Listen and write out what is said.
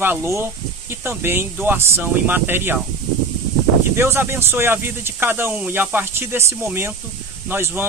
Valor e também doação em material. Que Deus abençoe a vida de cada um e a partir desse momento nós vamos.